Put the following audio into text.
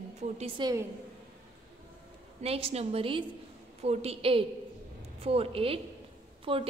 47. Next number is 48. 4 8 40.